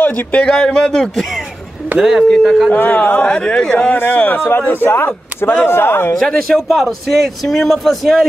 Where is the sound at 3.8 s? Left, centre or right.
Left.